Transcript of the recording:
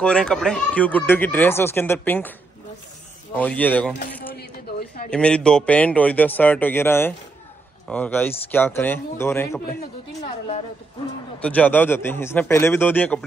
हो रहे हैं कपड़े, क्यों गुड्डू की ड्रेस है उसके अंदर पिंक। और ये देखो ये मेरी दो पैंट और इधर शर्ट वगैरह है। और गाइस क्या करें, धो रहे हैं कपड़े तो ज़्यादा हो जाते हैं। इसने पहले भी धो दिए कपड़े।